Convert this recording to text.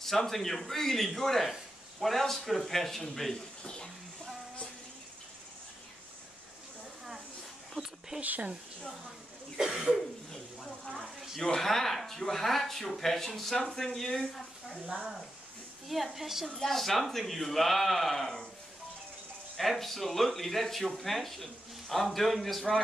Something you're really good at. What else could a passion be? What's a passion? Your heart. Your heart's your passion. Something you love. Yeah, passion. Love. Something you love. Absolutely, that's your passion. I'm doing this right.